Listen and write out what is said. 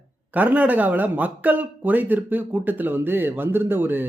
கர்நாடகாவில் மக்கள் குறைதீர்ப்பு கூட்டத்தில் வந்து வந்திருந்த ஒரு